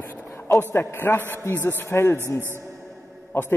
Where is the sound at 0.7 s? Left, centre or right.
Left.